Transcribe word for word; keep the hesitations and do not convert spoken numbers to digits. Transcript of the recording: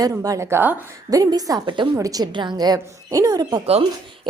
ரொம்ப அழகாக விரும்பி சாப்பிட்டு முடிச்சிடுறாங்க. இன்னொரு பக்கம்.